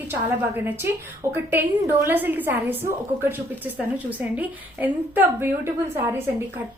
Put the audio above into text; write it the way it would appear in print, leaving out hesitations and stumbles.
చాలా బాగా నచ్చి ఒక 10 డోలా సిల్క్ శారీస్ ఒక్కొక్కటి చూపించేస్తాను, చూసేయండి. ఎంత బ్యూటిఫుల్ శారీస్ అండి. కట్.